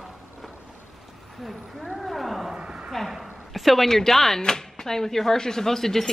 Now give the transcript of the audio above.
Good girl. Okay. So when you're done playing with your horse, you're supposed to just